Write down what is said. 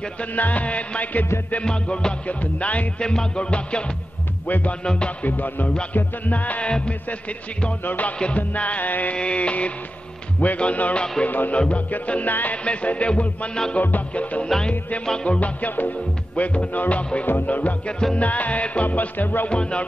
You tonight, Mikey Jet, them a go rock you tonight, them a go rock you. We're gonna rock you tonight. Mrs. Stitchy gonna rock you tonight. We're gonna rock you tonight. Me said the Wolfman a go rock you tonight, them a go rock you. We're gonna rock you tonight. Papa Stereo wanna.